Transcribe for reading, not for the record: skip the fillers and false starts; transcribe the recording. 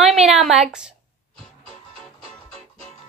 Moi, minä Max.